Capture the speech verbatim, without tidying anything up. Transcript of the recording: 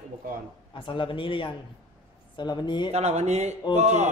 อุปกรณ์ อ่ะสำหรับวันนี้หรือยังสำหรับวันนี้ สำหรับวันนี้ โอเค ก็